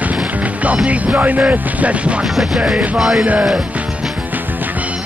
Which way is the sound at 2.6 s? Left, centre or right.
Right.